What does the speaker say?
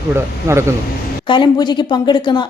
ഇവിടെ നടക്കുന്നു. കലംപൂജയ്ക്ക് പങ്കെടുക്കുന്ന